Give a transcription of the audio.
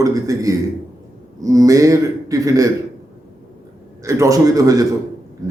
করে দিতে গিয়ে মেয়ের টিফিনের একটু অসুবিধা হয়ে যেত।